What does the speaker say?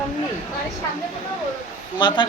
মাথা।